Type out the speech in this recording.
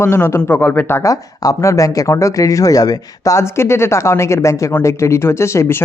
বন্ধু, নতুন প্রকল্পের টাকা আপনার ব্যাঙ্ক অ্যাকাউন্টেও ক্রেডিট হয়ে যাবে। তো আজকের ডেটে টাকা অনেকের ব্যাঙ্ক অ্যাকাউন্টে ক্রেডিট হয়েছে, সেই বিষয়।